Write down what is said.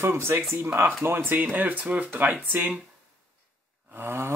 5, 6, 7, 8, 9, 10, 11, 12, 13.